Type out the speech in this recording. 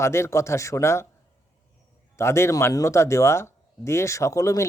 তাদের কথা শোনা, তাদের মান্যতা দেওয়া, দিয়ে সকলে মিলে।